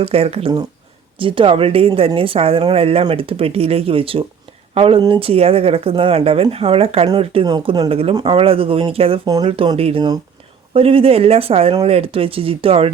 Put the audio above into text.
കയറി കിടന്നു. ജിത്തു അവളുടെയും തന്നെ സാധനങ്ങളെല്ലാം എടുത്ത് പെട്ടിയിലേക്ക് വെച്ചു. അവളൊന്നും ചെയ്യാതെ കിടക്കുന്നത് കണ്ടവൻ അവളെ കണ്ണുരുട്ടി നോക്കുന്നുണ്ടെങ്കിലും അവളത് ഗൗനിക്കാതെ ഫോണിൽ തോണ്ടിയിരുന്നു. ഒരുവിധം എല്ലാ സാധനങ്ങളും എടുത്തു വെച്ച് ജിത്തു അവളുടെ